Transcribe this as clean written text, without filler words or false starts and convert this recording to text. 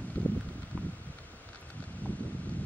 (no speech)